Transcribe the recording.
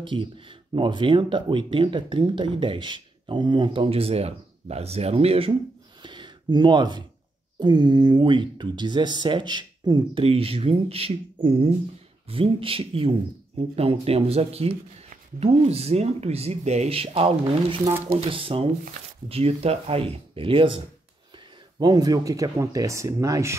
Aqui, 90, 80, 30 e 10. Então, um montão de zero dá zero mesmo. 9 com 8, 17. Com 3, 20. Com 1, 21. Então, temos aqui 210 alunos na condição dita aí, beleza? Vamos ver o que que acontece nas